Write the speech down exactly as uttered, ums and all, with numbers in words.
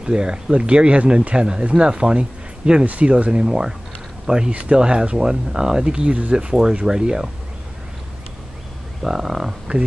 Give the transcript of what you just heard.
There. Look, Gary has an antenna. Isn't that funny? You don't even see those anymore. But he still has one. Uh, I think he uses it for his radio. Because uh,